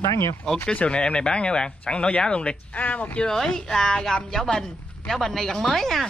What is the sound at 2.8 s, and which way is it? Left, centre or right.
Speech, left.